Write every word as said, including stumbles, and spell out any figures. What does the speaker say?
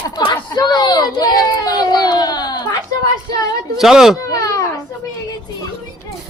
পাঁচশো পেয়ে গেছে। পাঁচশো পাঁচশো, এবার তুমি চলো। পাঁচশো পেয়ে গেছি।